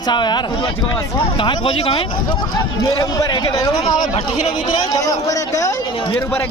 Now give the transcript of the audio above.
साहब यार कहाँ है फौजी, कहाँ है? मेरे ऊपर एक गए भट्टी ने भीतर ऊपर एक गए, मेरे ऊपर।